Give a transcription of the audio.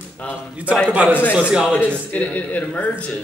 You talk about it as a sociologist. It emerges.